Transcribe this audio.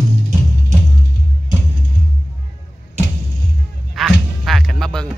อ่ะ พากันมาเบิ่ง